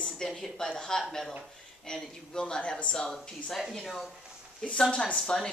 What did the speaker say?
Then hit by the hot metal, and you will not have a solid piece. You know, it's sometimes fun.